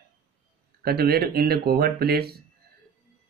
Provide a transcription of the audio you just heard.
कहते where in the covert place.